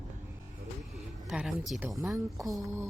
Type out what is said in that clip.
다람쥐도 많고.